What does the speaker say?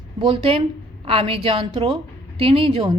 বলতেন, আমি যন্ত্র, তিনি।